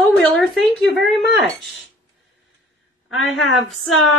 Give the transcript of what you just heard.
Wheeler, thank you very much. I have some.